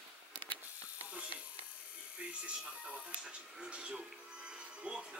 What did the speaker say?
今年一変してしまった私たちの日常、大きな。